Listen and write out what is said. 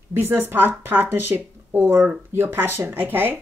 business partnership or your passion, okay?